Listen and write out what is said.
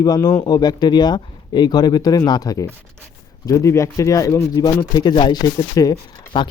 জীবাণু ও ব্যাকটেরিয়া এই ঘরের ভিতরে না থাকে। যদি ব্যাকটেরিয়া এবং জীবাণু থেকে যায়, সেক্ষেত্রে পাখি।